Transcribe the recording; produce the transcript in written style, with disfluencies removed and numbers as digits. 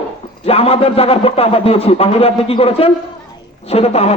যে আমাদের জায়গার ভোটটা আমরা দিয়েছি, বাহিরে আপনি কি করেছেন সেটা তো আমাদের।